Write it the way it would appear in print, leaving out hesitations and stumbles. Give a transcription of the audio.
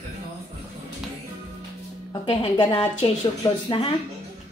Okay, I'm gonna change your clothes na, ha?